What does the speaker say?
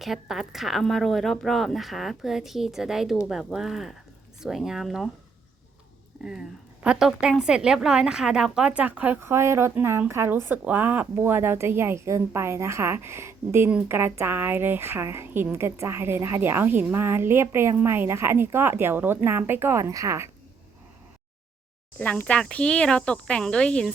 คคตัสค่ะ เอามาโรยรอบๆนะคะ เพื่อที่จะได้ดูแบบว่าสวยงามเนาะ พอตกแต่งเสร็จเรียบร้อยนะคะ ดาวก็จะค่อยๆรดน้ำค่ะ รู้สึกว่าบัวดาวจะใหญ่เกินไปนะคะ ดินกระจายเลยค่ะ หินกระจายเลยนะคะ เดี๋ยวเอาหินมาเรียบเรียงใหม่นะคะ อันนี้ก็เดี๋ยวรดน้ำไปก่อนค่ะ หลังจากที่เราตกแต่งด้วยหิน